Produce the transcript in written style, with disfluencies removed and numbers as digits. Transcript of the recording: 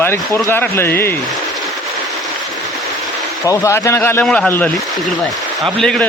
बारीक पोर गारटलं हे. पाऊस अचानक आल्यामुळे हाल झाली. इकडे बाय. आपल्या इकडे.